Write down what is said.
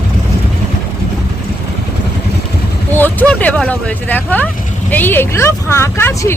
প্রচুর ডেভেলপ হয়েছে দেখো। এগুলো ফাঁকা ছিল।